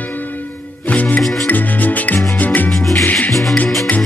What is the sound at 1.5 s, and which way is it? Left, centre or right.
Music, left.